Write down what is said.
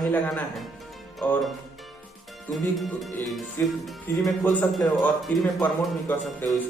नहीं लगाना है और तुम भी सिर्फ फ्री में खोल सकते हो और फ्री में प्रमोट भी कर सकते हो।